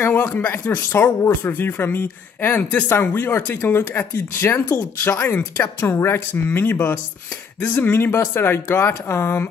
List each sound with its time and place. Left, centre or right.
0.0 s speech: left